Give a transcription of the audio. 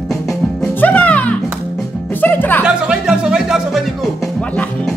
Suma! Bisiri Jara. I dansɔgɔ, i dansɔgɔ, i dansɔgɔ ni ko. Walahi.